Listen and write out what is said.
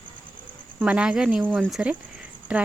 ಮನ್ಯಾಗ ನೀವು ಒಂದ್ಸರಿ ಟ್ರೈ.